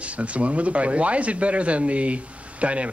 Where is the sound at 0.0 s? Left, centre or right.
Right.